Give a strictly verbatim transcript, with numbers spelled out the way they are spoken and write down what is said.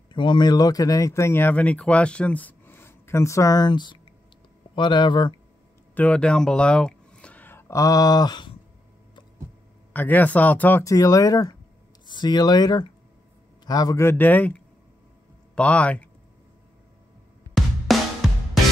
You want me to look at anything? You have any questions, concerns, whatever, do it down below. Uh, I guess I'll talk to you later. See you later. Have a good day. Bye.